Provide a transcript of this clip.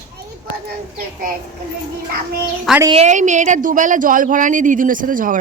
এই পর্যন্ত শেষ করে দিলাম। আর এই মেয়েটা দুবেলা জল ভরা নিয়ে দিদুনের সাথে ঝগড়া।